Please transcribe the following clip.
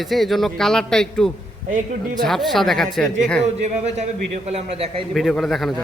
এই জন্য কালারটা একটু একটু ডিপ ঝাপসা দেখাচ্ছে আর কি, হ্যাঁ। যে কেউ যেভাবে চাবে ভিডিও কলে আমরা দেখাই দিব। ভিডিও করে দেখানো যাবে।